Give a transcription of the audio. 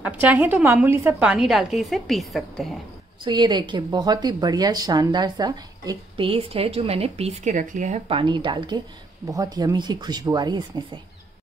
आप चाहें तो मामूली सा पानी डाल के इसे पीस सकते हैं। सो ये देखिए, बहुत ही बढ़िया शानदार सा एक पेस्ट है जो मैंने पीस के रख लिया है पानी डाल के। बहुत यमी सी खुशबू आ रही है इसमें से।